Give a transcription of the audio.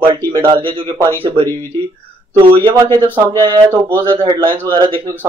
बाल्टी में डाल दिया जो कि पानी से भरी हुई थी। तो ये वाकया जब सामने आया है तो बहुत ज्यादा हेडलाइंस वगैरह देखने को।